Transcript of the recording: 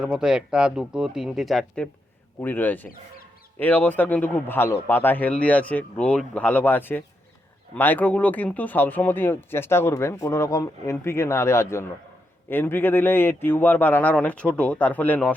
মতো একটা, দুটো, তিনটে, চারটে কুড়ি রয়েছে। এর অবস্থা কিন্তু খুব ভালো, পাতা হেলদি আছে, গ্রোথ ভালো আছে। মাইক্রোগুলো কিন্তু সবসময়ই চেষ্টা করবেন কোনো রকম এনপিকে না দেওয়ার জন্য। এনপিকে দিলে এই টিউবার বা রানার অনেক ছোটো, তার ফলে নষ্ট।